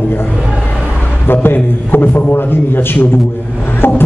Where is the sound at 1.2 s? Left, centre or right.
Left.